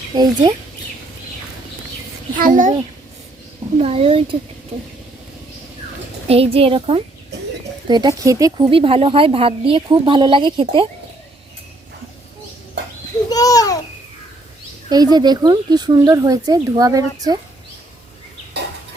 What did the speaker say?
এই যে ভালো ভালো হয়েছে খেতে। এই যে এরকম। তো এটা খেতে খুবই ভালো হয়, ভাত দিয়ে খুব ভালো লাগে খেতে। এই যে দেখুন কি সুন্দর হয়েছে, ধোঁয়া বেরোচ্ছে।